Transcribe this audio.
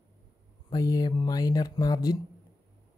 by a minor margin.